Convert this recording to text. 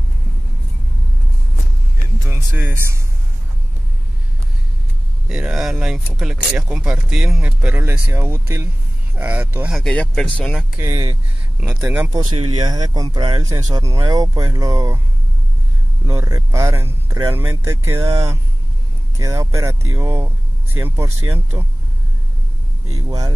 Entonces era la info que le quería compartir. Espero les sea útil a todas aquellas personas que no tengan posibilidades de comprar el sensor nuevo, pues lo reparan. Realmente queda operativo 100%. Igual.